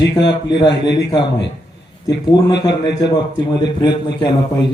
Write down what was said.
जी काय आपली राहिलेली काम आहे ती पूर्ण करण्याच्या बाबतीमध्ये प्रयत्न केला पाहिजे.